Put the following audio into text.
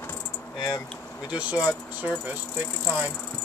And we just saw it surface. Take your time.